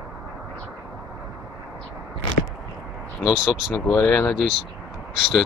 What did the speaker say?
Ну, собственно говоря, я надеюсь, что